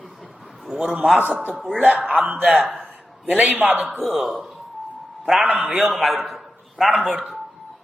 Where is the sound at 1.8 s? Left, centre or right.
Right.